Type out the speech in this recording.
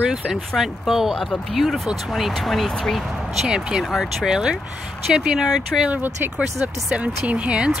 Roof and front bow of a beautiful 2023 Champion R trailer. Champion R trailer will take horses up to 17 hands.